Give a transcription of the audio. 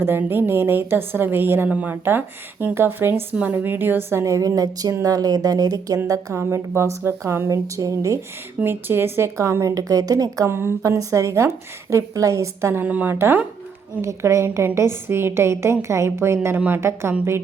అండి. నేనైతే అసలు వేయనమాట. ఇంకా ఫ్రెండ్స్, మన వీడియోస్ అనేవి నచ్చిందా లేదా అనేది కింద కామెంట్ బాక్స్లో కామెంట్ చేయండి. మీరు చేసే కామెంట్కి అయితే నేను కంపల్సరిగా రిప్లై ఇస్తానన్నమాట. ఇంక ఇక్కడ ఏంటంటే స్వీట్ అయితే ఇంకా అయిపోయిందనమాట కంప్లీట్.